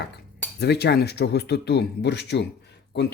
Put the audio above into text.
Звичайно, що густоту борщу